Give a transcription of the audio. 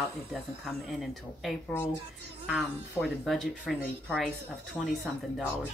It doesn't come in until April. For the budget-friendly price of 20-something dollars.